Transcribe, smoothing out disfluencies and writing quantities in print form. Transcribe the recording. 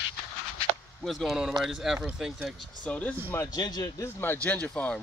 What's going on, everybody? This is Afro Think Tech. So this is my ginger. This is my ginger farm.